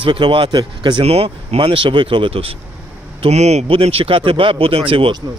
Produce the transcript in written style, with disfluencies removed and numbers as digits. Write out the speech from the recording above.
Викривати казино, в мене ще викрали то все. Тому будемо чекати Б, будемо цей от.